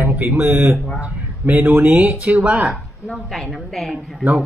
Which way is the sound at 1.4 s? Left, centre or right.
Right.